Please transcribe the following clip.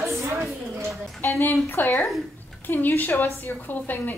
And then Claire, can you show us your cool thing that